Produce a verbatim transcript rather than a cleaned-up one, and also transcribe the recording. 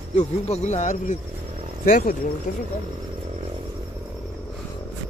Eu vi um bagulho na árvore. Sério, Rodrigo, eu não tô brincando.